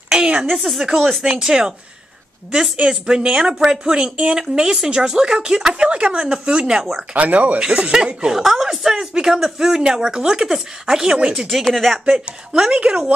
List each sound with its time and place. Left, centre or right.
0.1 s a sound: centre
0.5 s speech: centre
7.2 s speech: right
7.7 s speech: centre
8.4 s speech: centre
11.4 s speech: centre
12.5 s speech: centre